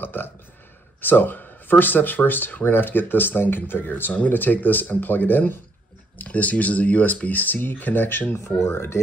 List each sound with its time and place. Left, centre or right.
0.0 s speech: left
6.1 s speech: left
8.6 s speech: left